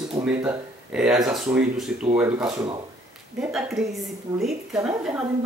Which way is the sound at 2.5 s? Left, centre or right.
Centre.